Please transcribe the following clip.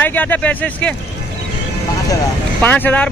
क्या थे पैसे इसके? 5,000। 5,000।